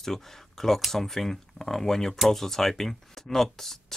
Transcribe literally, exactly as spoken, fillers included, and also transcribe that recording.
To clock something uh, when you're prototyping. Not.